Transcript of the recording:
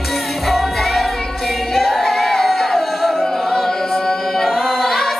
Everything you have.